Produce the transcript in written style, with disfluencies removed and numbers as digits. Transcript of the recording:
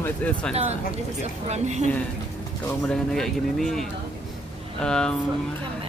It's fine. No, this is a front. Yeah. Kalau pemandangannya kayak gini nih,